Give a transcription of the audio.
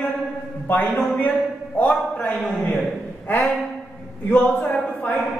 Binomial or trinomial, and you also have to find